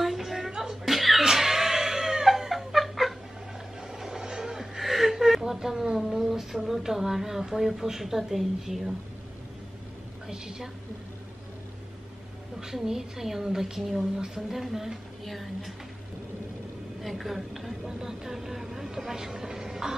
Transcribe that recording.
Bu adamın olma olasılığı da var ha. Boyu posu da benziyor. Kaçacak mı? Yoksa niye insan yanındakini yollasın, değil mi? Yani. Ne gördün? Anahtarlar var da başka.